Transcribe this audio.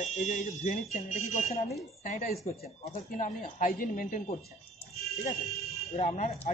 এই যে ধুয়ে নিচ্ছেন, এটা কি করছেন আপনি? স্যানিটাইজ করছেন, অর্থাৎ কিনা আপনি হাইজিন মেনটেন করছেন, ঠিক আছে? এবার আপনার।